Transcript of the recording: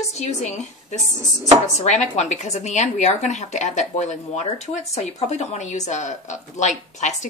Just using this sort of ceramic one because in the end we are going to have to add that boiling water to it, so you probably don't want to use a light plastic.